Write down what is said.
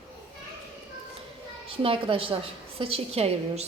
Şimdi arkadaşlar, saçı ikiye ayırıyoruz.